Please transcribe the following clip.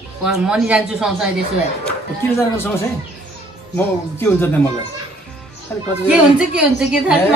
म नि जान्छु सँगसँगै त्यसो भए। किन जानु सँगसँगै? म के हुन्छ त्यहाँ मलाई? के हुन्छ के हुन्छ के थाहा।